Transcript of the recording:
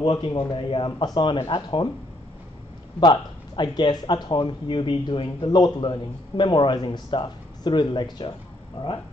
Working on a assignment at home, but I guess at home you'll be doing the rote learning, memorizing stuff through the lecture. All right.